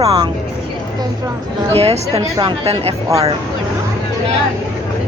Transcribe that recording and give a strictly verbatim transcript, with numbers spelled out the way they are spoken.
Franc. ten francs ba? Yes, ten franc, ten F R.